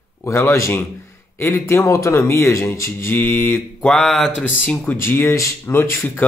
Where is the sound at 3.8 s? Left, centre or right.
Centre.